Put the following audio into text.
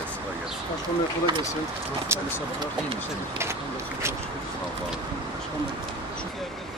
Kolay gelsin. Başkan Bey kolay gelsin. Hayırlı sabahlar. İyi misin? Hamdolsun, çok şükür. Sağ ol. Başkan Bey.